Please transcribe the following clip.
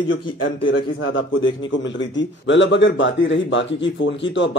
जो कि M13 के साथ आपको देखने को मिल रही थी। वेल अब अगर बातें रही बाकी की फोन की, तो अब।